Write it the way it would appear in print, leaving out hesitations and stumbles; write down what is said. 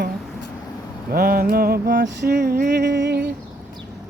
ভালোবাসি।